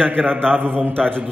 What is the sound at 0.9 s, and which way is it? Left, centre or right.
Speech, left.